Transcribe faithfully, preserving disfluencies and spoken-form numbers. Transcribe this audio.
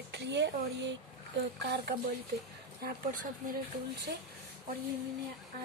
Battery है और ये कार का बल्ब है। यहाँ पर सब मेरे टूल्स है और ये मैंने।